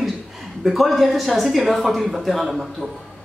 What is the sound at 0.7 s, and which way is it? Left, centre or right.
Speech, centre.